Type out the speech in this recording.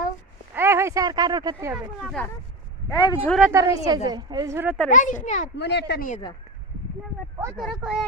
এই হয়েছে, আর কার উঠাতে হবে? যা। এই ঝুড়োতে রয়েছে, যে এই ঝুড়োতে রয়েছে। মনে একটা নিয়ে যা। ও তোরা।